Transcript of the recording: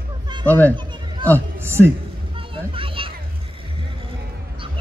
Vabbè. Ah, sì.